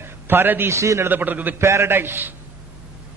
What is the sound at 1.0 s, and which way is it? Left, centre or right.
Speech, right.